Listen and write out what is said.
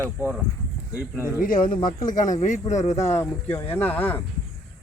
போடுறோம் விழிப்புணர்வு. இந்த வீடியோ வந்து மக்களுக்கான விழிப்புணர்வு தான் முக்கியம். ஏன்னா